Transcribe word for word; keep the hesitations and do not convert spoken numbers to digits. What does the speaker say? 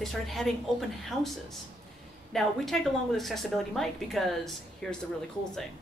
They started having open houses. Now, we tagged along with Accessibility Mike because here's the really cool thing.